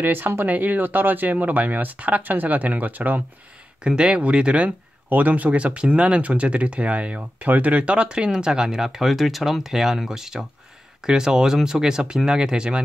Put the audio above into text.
3분의 1로 떨어짐으로 말미암아서 타락천사가 되는 것처럼, 근데 우리들은 어둠 속에서 빛나는 존재들이 돼야 해요. 별들을 떨어뜨리는 자가 아니라 별들처럼 돼야 하는 것이죠. 그래서 어둠 속에서 빛나게 되지만.